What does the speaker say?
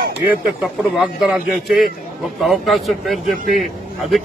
ఏదైతే తప్పుడు వాగ్దానాలు చేసి ఒక అవకాశం పేరు చెప్పి అధిక.